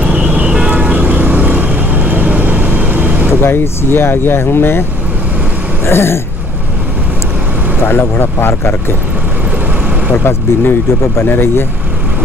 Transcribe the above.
तो गाइस ये आ गया हूँ मैं काला घोड़ा पार करके, और बस बिना वीडियो पे बने रहिए।